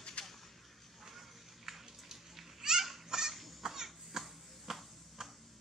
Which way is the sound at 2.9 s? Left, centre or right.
Centre.